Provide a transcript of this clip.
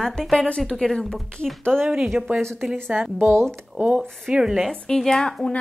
Mate, pero si tú quieres un poquito de brillo puedes utilizar Bold o Fearless. Y ya una